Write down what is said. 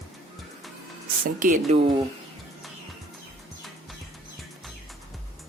สังเกตดู